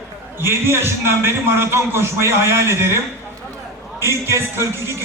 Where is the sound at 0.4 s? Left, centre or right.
Right.